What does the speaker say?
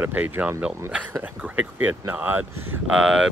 To pay John Milton Gregory a nod.